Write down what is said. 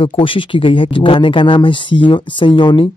कोशिश की गई है। गाने का नाम है संयोनी।